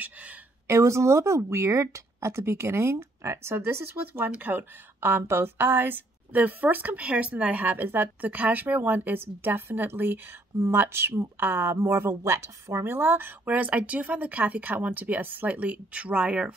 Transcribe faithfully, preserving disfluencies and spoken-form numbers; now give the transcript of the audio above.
It was a little bit weird at the beginning. All right, so this is with one coat on both eyes. The first comparison that I have is that the Cashmere one is definitely much uh, more of a wet formula, whereas I do find the Kathy Cut one to be a slightly drier